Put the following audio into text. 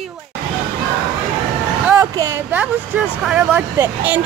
Okay, that was just kind of like the